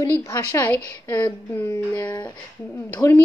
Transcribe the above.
ভাষায় ধর্মীয়।